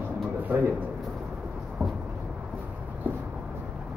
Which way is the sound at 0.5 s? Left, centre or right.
Right.